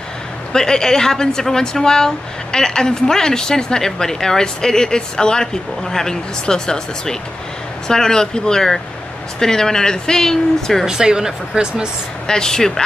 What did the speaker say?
But it happens every once in a while. And from what I understand, it's not everybody, or it's a lot of people are having slow sales this week. So I don't know if people are spending their money on other things or saving it for Christmas. That's true. But